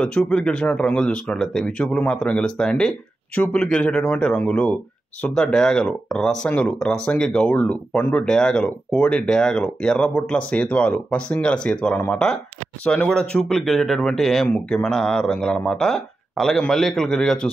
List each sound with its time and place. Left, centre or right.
0.0 s speech: centre
1.8 s speech: centre
3.4 s speech: left
3.7 s speech: centre
5.3 s speech: centre
8.3 s speech: centre
12.8 s speech: centre